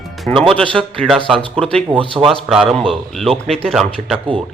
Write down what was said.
नमोचषक क्रीडा सांस्कृतिक महोत्सवास प्रारंभ. लोकनेते रामशेठ ठाकूर.